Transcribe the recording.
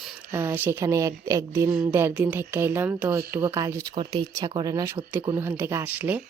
সেখানে একদিন 1.5 দিন থেকে এলাম। তো একটুকু কাজ করতে ইচ্ছা করে না সত্যি কোনোখান থেকে আসলে।